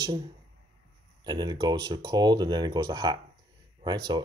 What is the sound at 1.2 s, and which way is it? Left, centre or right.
Speech, centre.